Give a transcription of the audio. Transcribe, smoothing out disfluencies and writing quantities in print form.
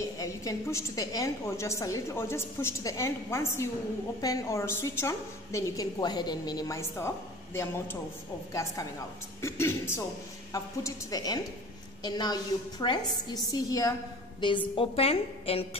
You can push to the end or just a little, or just push to the end. Once you open or switch on, then you can go ahead and minimize the amount of gas coming out. So I've put it to the end, and now you press. You see here, there's open and